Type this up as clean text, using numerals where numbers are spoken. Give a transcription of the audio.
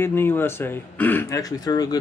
In the USA. Actually, Thorogood.